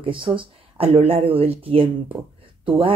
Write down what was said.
Que sos a lo largo del tiempo. Tu